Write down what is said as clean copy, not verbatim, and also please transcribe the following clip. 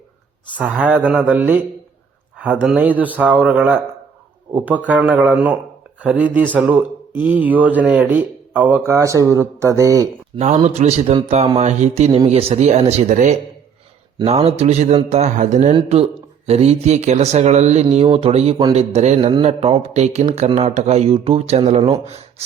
ಸಹಾಯಧನದಲ್ಲಿ 15,000ಗಳ ಉಪಕರಣಗಳನ್ನು ಖರೀದಿಸಲು ಈ ಯೋಜನೆಯಡಿ ಅವಕಾಶವಿರುತ್ತದೆ. ನಾನು ತಿಳಿಸಿದಂಥ ಮಾಹಿತಿ ನಿಮಗೆ ಸರಿ ಅನಿಸಿದರೆ, ನಾನು ತಿಳಿಸಿದಂಥ 18 ರೀತಿಯ ಕೆಲಸಗಳಲ್ಲಿ ನೀವು ತೊಡಗಿಕೊಂಡಿದ್ದರೆ, ನನ್ನ Top Tech in Karnataka YouTube ಚಾನಲನ್ನು.